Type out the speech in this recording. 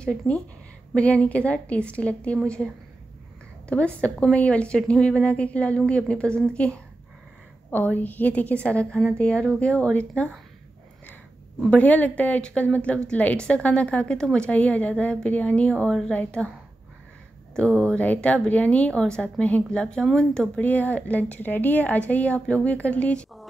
चटनी बिरयानी के साथ टेस्टी लगती है मुझे। तो बस सबको मैं ये वाली चटनी भी बना के खिला लूँगी अपनी पसंद की। और ये देखिए सारा खाना तैयार हो गया और इतना बढ़िया लगता है आजकल, मतलब लाइट सा खाना खा के तो मज़ा ही आ जाता है, बिरयानी और रायता। तो रायता, बिरयानी और साथ में है गुलाब जामुन। तो बढ़िया लंच रेडी है, आ जाइए आप लोग भी कर लीजिए।